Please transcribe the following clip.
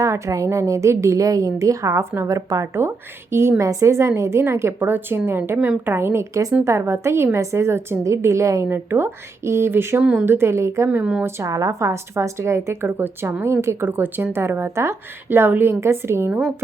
ఆ ట్రైన్ అనేది డిలే అయ్యింది half an hour పాటు. ఈ మెసేజ్ అనేది నాకు ఎప్పుడు వచ్చింది అంటే మేము ట్రైన్ ఎక్కేసిన తర్వాత ఈ మెసేజ్ వచ్చింది డిలే అయినట్టు. ఈ విషయం ముందు తెలియక మేము చాలా ఫాస్ట్గా అయితే ఇక్కడికి వచ్చాము. ఇంక ఇక్కడికి వచ్చిన తర్వాత లవ్లీ ఇంకా శ్రీను.